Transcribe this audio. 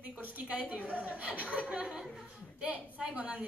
でこう引き換えということで。で最後なんです。